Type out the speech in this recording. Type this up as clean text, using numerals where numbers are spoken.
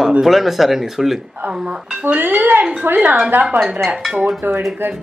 புலன் விசாரணை சொல்லு. ஆமா, full and full நான் தான் பண்றேன். போட்டோ எடுக்கிறது.